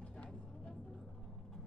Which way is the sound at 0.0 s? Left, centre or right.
Left.